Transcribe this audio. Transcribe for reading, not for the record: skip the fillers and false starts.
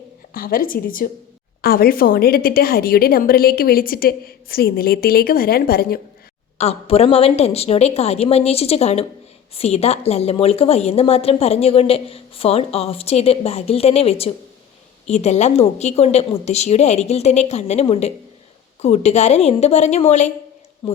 അവർ ചിരിച്ചു. അവൾ ഫോണെടുത്തിട്ട് ഹരിയുടെ നമ്പറിലേക്ക് വിളിച്ചിട്ട് ശ്രീനിലയത്തിലേക്ക് വരാൻ പറഞ്ഞു. അപ്പുറം അവൻ ടെൻഷനോടെ കാര്യം അന്വേഷിച്ചു കാണും. സീത ലല്ലമോൾക്ക് വയ്യെന്ന് മാത്രം പറഞ്ഞുകൊണ്ട് ഫോൺ ഓഫ് ചെയ്ത് ബാഗിൽ തന്നെ വെച്ചു. ഇതെല്ലാം നോക്കിക്കൊണ്ട് മുത്തശ്ശിയുടെ അരികിൽ തന്നെ കണ്ണനുമുണ്ട്. കൂട്ടുകാരൻ എന്ത് പറഞ്ഞു മോളെ?